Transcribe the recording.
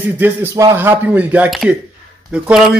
See, this is what happens when you got kid. The coloring.